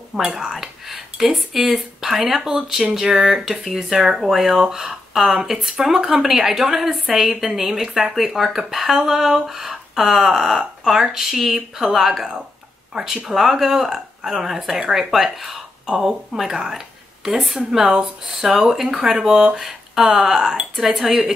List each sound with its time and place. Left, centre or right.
0.2 s speech: centre